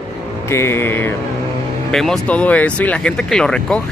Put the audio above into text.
Que vemos todo eso y la gente que lo recoge.